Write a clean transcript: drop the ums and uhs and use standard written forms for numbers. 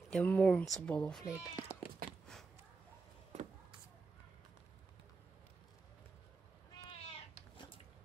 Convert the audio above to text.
De monster bottleflip.